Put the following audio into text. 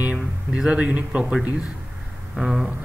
These are the unique properties.